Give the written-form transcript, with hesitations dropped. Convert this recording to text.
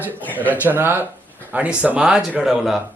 रचना आणि समाज घडवला.